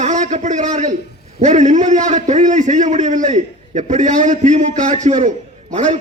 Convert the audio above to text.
ஆளாக்கப்படுகிறார்கள். ஒரு நிம்மதியாக தொழிலை செய்ய முடியவில்லை. எப்படியாவது திமுக ஆட்சி வரும், மணல்.